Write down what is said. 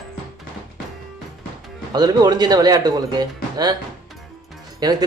அதில் போய் ஒளிஞ்சு என்ன விளையாட்டு உங்களுக்கு? ஆ? எனக்கு.